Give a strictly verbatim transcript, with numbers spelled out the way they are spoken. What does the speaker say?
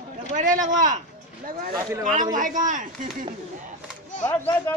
लगवा रे लगवा। लगवा भाई कहाँ है? बस बस।